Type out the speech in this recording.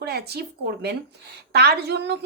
করে অ্যাচিভ করবেন, তার জন্য।